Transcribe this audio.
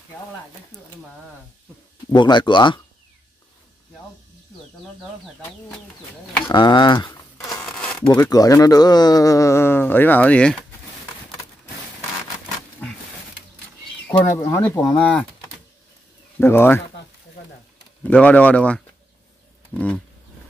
Kéo lại cái cửa mà. Buộc lại cửa. Kéo cửa cho nó đỡ phải đóng cửa đấy. À, buộc cái cửa cho nó đỡ ấy vào cái gì? Được rồi. Được rồi, được rồi, được rồi. Ừ.